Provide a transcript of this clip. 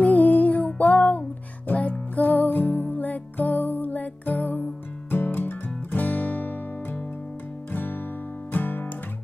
Me won't let go, let go, let go.